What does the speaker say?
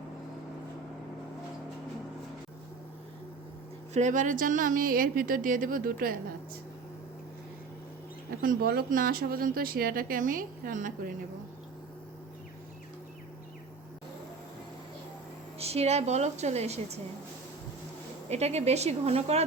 ফ্লেভারের জন্য আমি এর ভিতর দিয়ে দেবো দুটো এলাচ। এখন বলক না আসা পর্যন্ত শিরাটাকে আমি রান্না করে নেব। শিরায় বলক চলে এসেছে। এটাকে বেশি ঘন করা।